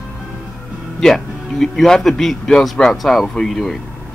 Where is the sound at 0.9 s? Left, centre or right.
Centre.